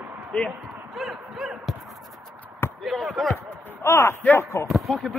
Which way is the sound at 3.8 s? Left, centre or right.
Left.